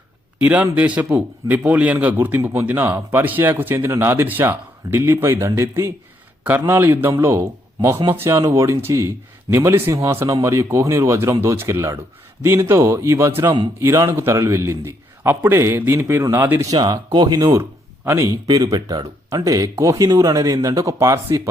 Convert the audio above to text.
Iran దేశపు నెపోలియన్గా గుర్తింపు పొందిన పర్షియాకు చెందిన నాదిర్ షా ఢిల్లీపై దండెత్తి కర్నాల యుద్ధంలో మహమ్మద్ షాను ఓడించి నెమలి సింహాసనం మరియు కోహినూరు వజ్రం దోచుకెళ్లాడు. దీనితో ఈ వజ్రం ఇరాన్కు తరలి వెళ్ళింది. అప్పుడే దీని పేరు నాదిర్ షా కోహినూర్ అని పేరు పెట్టాడు. అంటే కోహినూర్ అనేది ఏంటంటే ఒక పార్సీ.